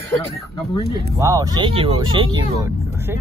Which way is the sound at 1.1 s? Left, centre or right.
Centre.